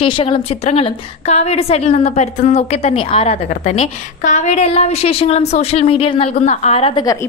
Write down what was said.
വിശേഷങ്ങളും ചിത്രങ്ങളും കാവ്യയുടെ സൈഡിൽ നിന്ന് പരത്തുന്നതൊക്കെ തന്നെ ആരാധകർ തന്നെ. കാവ്യയുടെ എല്ലാ വിശേഷങ്ങളും സോഷ്യൽ മീഡിയയിൽ നൽകുന്ന ആരാധകർ.